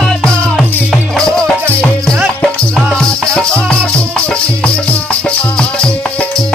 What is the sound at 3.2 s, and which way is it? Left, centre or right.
Music, centre.